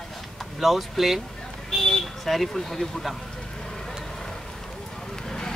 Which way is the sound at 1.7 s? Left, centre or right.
Centre.